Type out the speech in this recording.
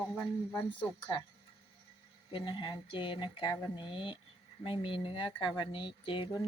ของวันศุกร์ค่ะ เป็นอาหารเจนะคะ วันนี้ไม่มีเนื้อค่ะ วันนี้เจล้